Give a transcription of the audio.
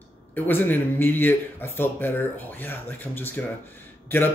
It wasn't an immediate, I felt better, oh yeah, like I'm just gonna get up.